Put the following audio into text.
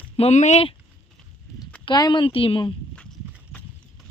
Mummy, काय म्हणती मग?